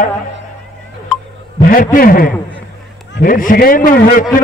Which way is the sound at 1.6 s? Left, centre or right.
Left.